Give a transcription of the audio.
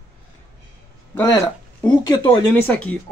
Galera, o que eu tô olhando é isso aqui.